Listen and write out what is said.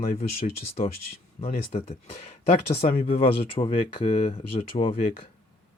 Najwyższej czystości. No niestety. Tak czasami bywa, że człowiek.